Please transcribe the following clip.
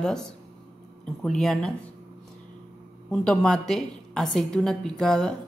En julianas, un tomate, aceituna picada.